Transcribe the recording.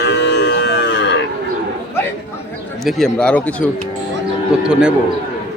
দেখি আমরা আরো কিছু তথ্য নেব।